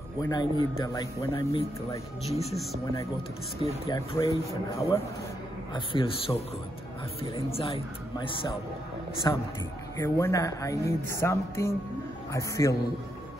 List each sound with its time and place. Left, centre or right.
0.2 s a man's voice: centre
3.8 s a man's voice: centre